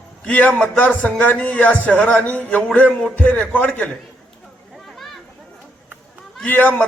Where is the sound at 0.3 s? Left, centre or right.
Centre.